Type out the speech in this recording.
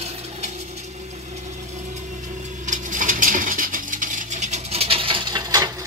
(no speech)